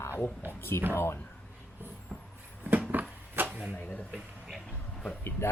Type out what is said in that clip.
าวออกครีมอ่อน ด้านในก็จะเป็น เปิดปิดได้